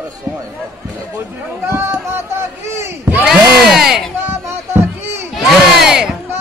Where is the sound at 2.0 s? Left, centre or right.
Right.